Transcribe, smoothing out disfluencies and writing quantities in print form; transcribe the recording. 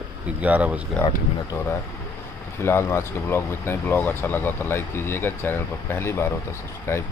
11:08 हो रहा है। तो फिलहाल आज के ब्लॉग में इतना ही। ब्लॉग अच्छा लगा तो लाइक कीजिएगा, चैनल पर पहली बार हो तो सब्सक्राइब।